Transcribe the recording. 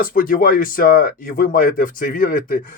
Сподіваюся, і ви маєте в це вірити.